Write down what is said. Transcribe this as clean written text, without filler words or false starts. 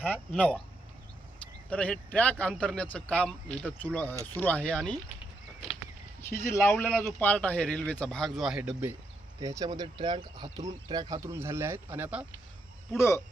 हा नवा. तर हे ट्रॅक अंतरण्याचं काम इथं सुरू आहे आणि ही जी लावलेला जो पार्ट आहे, रेल्वेचा भाग जो आहे, डबे, ते ह्याच्यामध्ये ट्रॅक हातरून झाले आहेत आणि आता पुढं.